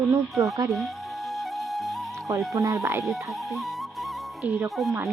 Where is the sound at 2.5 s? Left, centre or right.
Right.